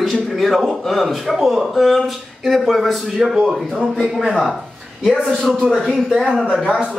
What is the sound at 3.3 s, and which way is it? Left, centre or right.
Speech, centre.